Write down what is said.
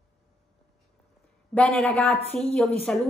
Bene ragazzi, io vi saluto.